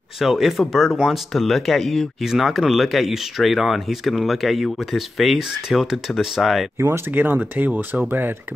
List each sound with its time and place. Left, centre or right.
0.2 s speech: centre
7.1 s speech: right